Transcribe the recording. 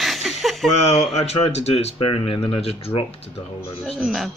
Well, I tried to do it sparingly and then I just dropped the whole load of stuff. Doesn't matter.